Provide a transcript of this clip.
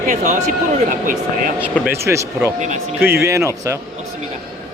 해서 10%를 받고 있어요. 10% 매출의 10%. 네, 맞습니다. 그 이외에는 없어요? 없습니다.